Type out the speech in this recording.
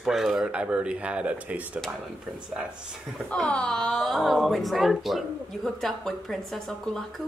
Spoiler alert, I've already had a taste of Island Princess. Aww. Wait a second. What? You hooked up with Princess Opulaku?